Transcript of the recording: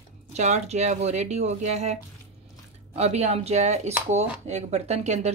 चाट जो है वो रेडी हो गया है। अभी हम जो है इसको एक बर्तन के अंदर।